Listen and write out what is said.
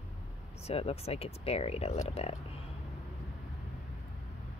So it looks like it's buried a little bit.